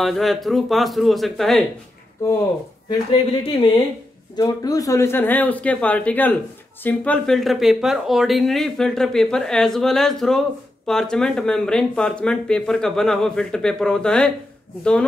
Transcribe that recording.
जो है through pass through हो सकता है। तो फिल्टरेबिलिटी में जो टू सॉल्यूशन है उसके particle simple filter paper, ordinary filter paper as well as through parchment membrane, parchment paper का बना हुआ फिल्टर पेपर होता है, दोनों।